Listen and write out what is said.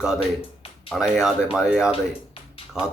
അണയാതെ മറയാതെ.